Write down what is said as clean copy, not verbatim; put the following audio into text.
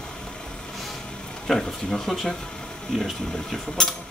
Kijken of die nog goed zit. Hier is die een beetje verbogen.